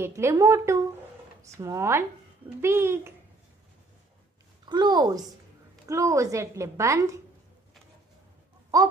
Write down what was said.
એટલે મોટું, small, big. Close, close એટલે બંધ.